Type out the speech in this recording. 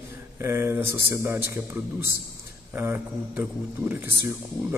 Da sociedade que a produz, da cultura que circula.